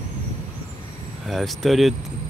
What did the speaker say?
I studied.